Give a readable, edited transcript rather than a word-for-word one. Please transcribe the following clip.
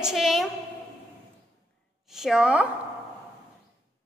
છે. શ.